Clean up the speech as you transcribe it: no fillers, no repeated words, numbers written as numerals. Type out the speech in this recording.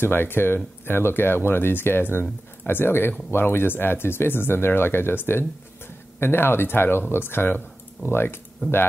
To my code, and I look at one of these guys and I say, okay, why don't we just add two spaces in there like I just did? And now the title looks kind of like that.